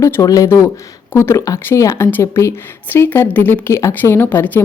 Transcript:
చూడలేదు. కూతురు అక్షయ అని చెప్పి శ్రీకర్ దిలీప్కి అక్షయను పరిచయం.